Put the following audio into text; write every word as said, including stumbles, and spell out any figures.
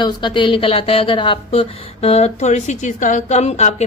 उसका तेल निकल आता है। अगर आप थोड़ी सी चीज़ का कम आपके।